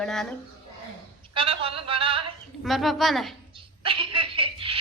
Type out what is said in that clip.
બનાવવાનું. મારા પપ્પાના.